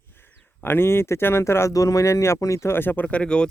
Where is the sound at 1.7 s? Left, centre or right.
Left.